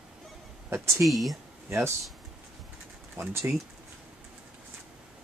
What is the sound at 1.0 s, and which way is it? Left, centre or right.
Speech, centre.